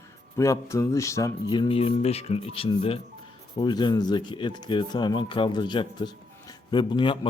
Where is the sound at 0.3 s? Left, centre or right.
Centre.